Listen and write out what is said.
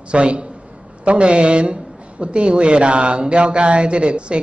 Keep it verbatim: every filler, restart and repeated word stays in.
所以，当然有智慧的人了解这个世。